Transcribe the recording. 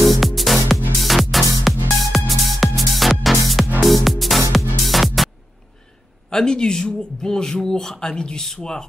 Amis du jour, bonjour. Amis du soir,